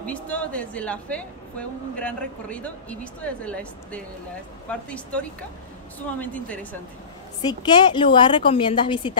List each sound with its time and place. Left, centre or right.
0.0 s a woman's voice: centre
7.4 s a woman's voice: centre